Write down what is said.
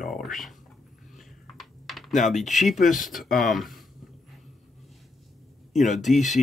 Now, the cheapest, you know, DC